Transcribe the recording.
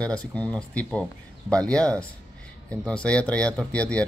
Así como unos tipo baleadas. Entonces ella traía tortillas de